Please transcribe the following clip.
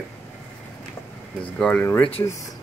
This is Garland Riches.